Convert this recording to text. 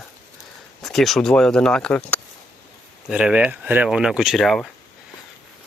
Такі, що двоє одинакових. Реве, грива вона кучерява.